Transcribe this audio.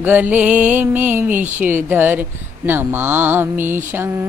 गले में विषधर नमामि।